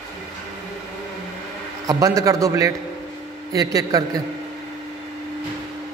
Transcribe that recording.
अब बंद कर दो ब्लेड एक एक करके।